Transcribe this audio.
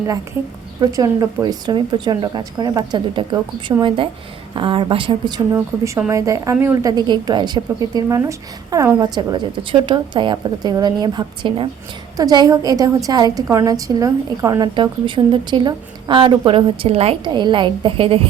রাখে, প্রচণ্ড পরিশ্রমী, প্রচণ্ড কাজ করে, বাচ্চা দুটাকেও খুব সময় দেয় আর বাসার পিছনেও খুবই সময় দেয়। আমি উল্টা দিকে একটু আলসে প্রকৃতির মানুষ, আর আমার বাচ্চাগুলো যেহেতু ছোটো তাই আপাতত এগুলো নিয়ে ভাবছি না। তো যাই হোক, এটা হচ্ছে আরেকটি কর্নার ছিল, এই কর্নারটাও খুবই সুন্দর ছিল। আর উপরে হচ্ছে লাইট, এই লাইট দেখাই দেখাই।